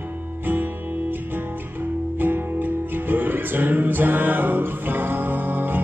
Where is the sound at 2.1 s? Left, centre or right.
Right.